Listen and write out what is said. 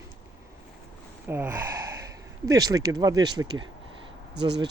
Дишлики, два дишлики. Зазвичай.